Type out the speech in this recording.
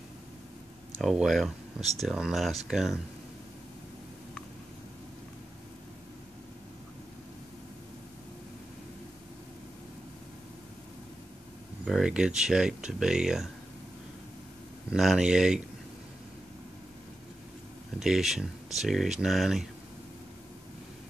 Oh well, it's still a nice gun. Very good shape to be a 98 edition, Series 90.